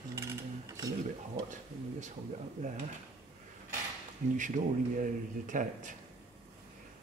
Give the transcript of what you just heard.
And it's a little bit hot, let me just hold it up there. And you should already be able to detect.